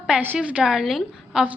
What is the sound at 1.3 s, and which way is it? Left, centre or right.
Speech, centre.